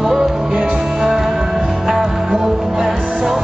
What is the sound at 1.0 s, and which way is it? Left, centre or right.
Music, centre.